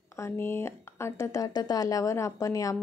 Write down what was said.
आणि आटत आटत आल्यावर आपण.